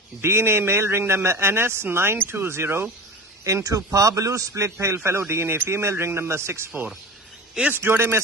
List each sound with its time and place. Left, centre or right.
0.2 s a man's voice: right
3.4 s a man's voice: right
7.7 s a man's voice: right